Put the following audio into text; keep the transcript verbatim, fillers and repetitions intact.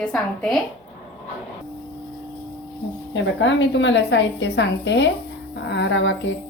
सांगते. हे बघा, मी तुम्हाला साहित्य सांगते रवा केक.